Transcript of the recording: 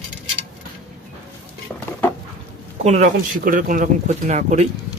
কোনো রকম শিকড়ের কোনো রকম ক্ষতি না করেই।